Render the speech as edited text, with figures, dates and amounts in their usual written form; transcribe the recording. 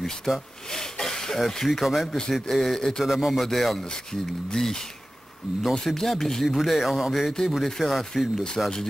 Augusta. Puis quand même que c'est étonnamment moderne ce qu'il dit. Donc c'est bien, puis il voulait, en vérité, il voulait faire un film de ça. J'ai dit,